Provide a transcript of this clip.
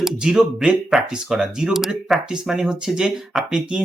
Zero breadth practice করা। Zero breadth practice মানে হচ্ছে যে আপনি 3